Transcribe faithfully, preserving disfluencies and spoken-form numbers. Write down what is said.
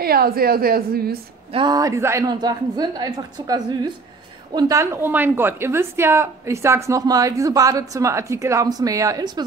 Ja, sehr, sehr süß. Ah, diese Einhornsachen sind einfach zuckersüß. Und dann, oh mein Gott, ihr wisst ja, ich sag's nochmal, diese Badezimmerartikel haben es mir ja insbesondere